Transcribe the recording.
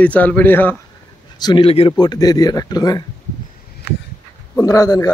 चल पड़े। हाँ, सुनील की रिपोर्ट दे दिया डॉक्टर ने। 15 दिन का।